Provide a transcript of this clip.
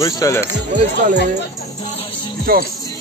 Brösterle. Brösterle. Detox.